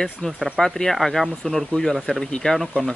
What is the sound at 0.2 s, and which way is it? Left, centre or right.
Speech, left.